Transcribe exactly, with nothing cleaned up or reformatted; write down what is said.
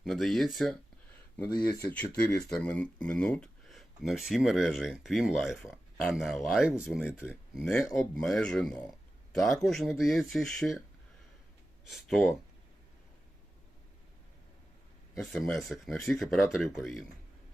Надається, надається чотириста мин- минут на всі мережі, крім лайфа. А на лайф дзвонити не обмежено. Також надається ще сто смс на всіх операторів України.